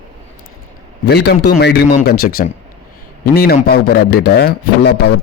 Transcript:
Welcome to My Dream Home Construction. இன்றைக்கி நம்ம பார்க்க போகிற அப்டேட்டை ஃபுல்லாக பார்க்க.